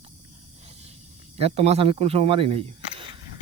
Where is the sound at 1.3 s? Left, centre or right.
Right.